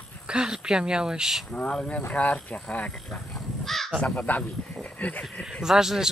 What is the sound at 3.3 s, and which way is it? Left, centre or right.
Crow, centre.